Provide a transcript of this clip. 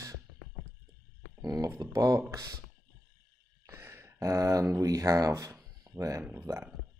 of the box, and we have then that.